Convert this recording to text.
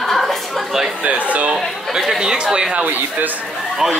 Like this. So, Victor, can you explain how we eat this? Oh, you